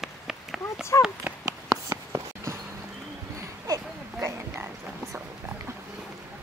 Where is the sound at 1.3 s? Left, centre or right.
Centre.